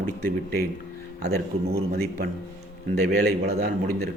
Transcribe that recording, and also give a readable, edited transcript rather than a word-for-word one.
முடித்து விட்டேன், அதற்கு 100 மதிப்பெண். இந்த வேலை இவ்வளவுதான் முடிந்திருக்க.